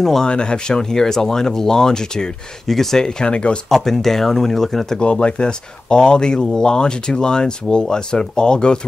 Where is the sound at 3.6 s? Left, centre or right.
Centre.